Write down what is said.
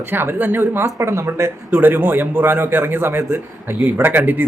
പക്ഷെ അവർ തന്നെ ഒരു മാസ് പടം നമ്മളുടെ തുടരുമോ എമ്പുറാനോ ഒക്കെ ഇറങ്ങിയ സമയത്ത് അയ്യോ ഇവിടെ കണ്ടിട്ട്.